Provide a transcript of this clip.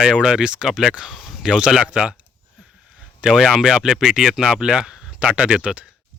एवढा रिस्क आपल्याक घेवचा लागता, तेव्हा हे आंबे आपल्या पेटीतनं आपल्या ताटात येतात.